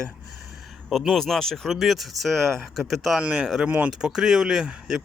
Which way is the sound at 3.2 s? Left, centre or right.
Centre.